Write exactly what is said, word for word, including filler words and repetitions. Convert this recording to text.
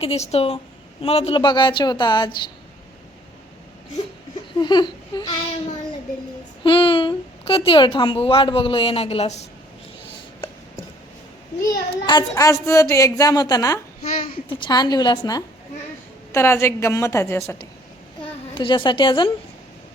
दिसतो. मला तुला बघायचं होता आज. हम्म किती वेळ थांबू? वाट बघलो ये ना गिलास. आज आज तुझा एक्झाम होता ना? तू छान लिहिलास ना? तर आज एक गंमत आहे तुझ्यासाठी. तुझ्यासाठी अजून.